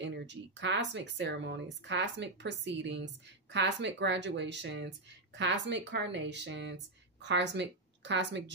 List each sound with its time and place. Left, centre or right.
0.0 s speech: right